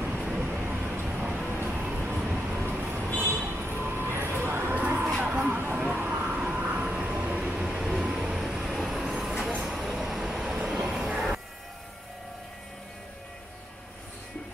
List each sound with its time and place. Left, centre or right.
0.2 s vehicle: centre
0.6 s vehicle: right
1.0 s vehicle: centre
1.5 s vehicle: right
1.9 s vehicle: right
3.7 s a sound: right
6.3 s vehicle: right; by 11.1 s centre
11.1 s music: centre